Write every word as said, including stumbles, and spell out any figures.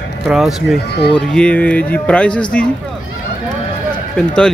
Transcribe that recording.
Cross में। और ये जी प्राइस इसकी जी पैंतालीस।